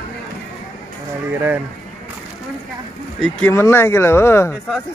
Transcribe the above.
Ora liren. Iki meneh iki lho.